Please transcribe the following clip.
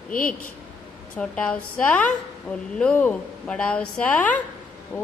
ईख, छोटा उषा उल्लू, बड़ा उषा।